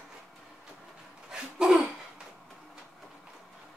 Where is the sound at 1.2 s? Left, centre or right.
Centre.